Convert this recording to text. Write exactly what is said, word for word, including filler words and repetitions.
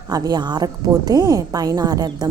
అవి ఆరకపోతే పైన ఆరేద్దాం.